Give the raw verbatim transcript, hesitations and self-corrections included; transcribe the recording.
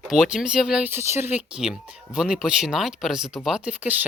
Потім з'являються черв'яки. Вони починають паразитувати в кишечнику.